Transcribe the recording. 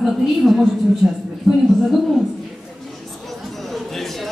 Лотереи вы можете участвовать? Кто-нибудь задумывался?